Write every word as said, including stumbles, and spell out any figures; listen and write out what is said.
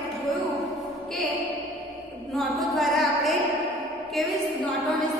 જોયું કે નોટો દ્વારા આપણે કેવી નોટોને.